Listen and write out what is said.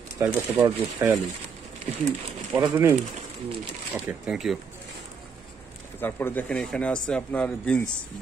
4-5টা potato খাইয়ালি। কি potato নেই? ওকে, thank you. তারপরে দেখেন এখানে আছে আপনার বিনস।